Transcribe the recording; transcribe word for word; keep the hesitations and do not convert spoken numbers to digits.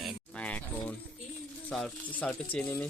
মা এখন সার্ফ সার্ফে চেয়ে এনে।